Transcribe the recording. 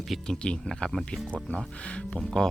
ผิดจริงๆนะครับ มันผิดกฎเนาะผมก็